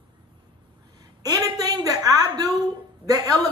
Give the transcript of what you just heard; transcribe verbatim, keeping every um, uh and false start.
Anything that I do that elevates